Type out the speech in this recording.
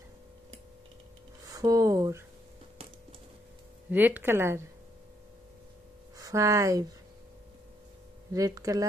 4, red color, 5, red color.